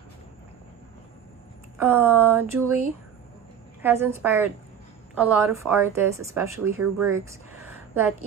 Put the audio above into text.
Julie has inspired a lot of artists, especially her works that